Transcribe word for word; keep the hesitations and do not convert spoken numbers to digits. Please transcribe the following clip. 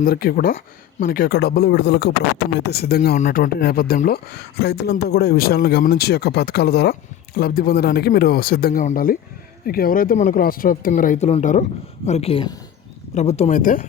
అందరికీ కూడా మనకి యొక్క డబ్బులు విడుదలకు ప్రభుత్వం అయితే సిద్ధంగా ఉన్నటువంటి నేపథ్యంలో రైతులంతా కూడా ఈ విషయాలను గమనించి యొక్క పథకాల ద్వారా లబ్ధి పొందడానికి మీరు సిద్ధంగా ఉండాలి. ఇక ఎవరైతే మనకు రాష్ట్ర వ్యాప్తంగా రైతులు ఉంటారో వారికి ప్రభుత్వం అయితే.